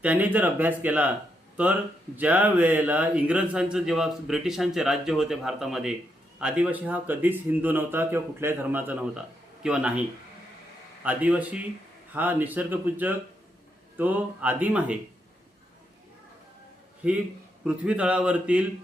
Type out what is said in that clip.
त्याने जर अभ्यास केला तर ज्या वेळेला इंग्रजांचं, जेव्हा ब्रिटिशांचे राज्य होते भारतामध्ये, आदिवासी हा कधीच हिंदू नव्हता किंवा कुठल्याही धर्माचा नव्हता किंवा नाही. आदिवासी हा निसर्गपूजक, तो आदिम आहे. ही पृथ्वीतळावरतील.